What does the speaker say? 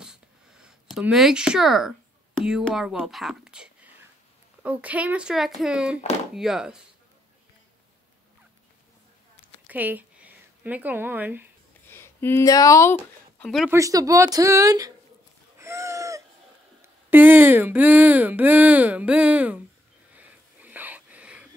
So make sure you are well packed. Okay, Mr. Raccoon. Yes. Okay, let me go on. Now, I'm gonna push the button. Boom, boom, boom, boom. No.